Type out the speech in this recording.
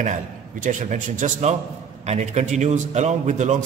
Canal, which I shall mention just now, and it continues along with the long